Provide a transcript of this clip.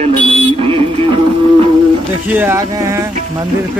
देखिए आ गए हैं मंदिर पे।